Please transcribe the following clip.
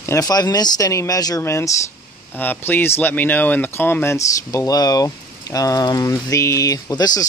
And if I've missed any measurements, please let me know in the comments below. This is